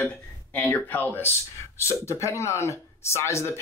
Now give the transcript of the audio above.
And your pelvis. So depending on size of the